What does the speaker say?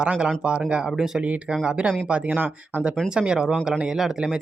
வராங்களான்னு பாருங்க அப்படின்னு சொல்லிட்டு இருக்காங்க. அபிராமியும் பார்த்தீங்கன்னா அந்த பெண் சாமியார் வருவாங்களான்னு எல்லா இடத்துலையுமே.